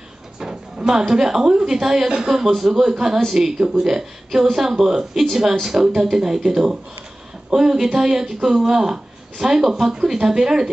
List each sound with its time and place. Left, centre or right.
0.4 s speech: centre
3.5 s speech: right
3.8 s speech: centre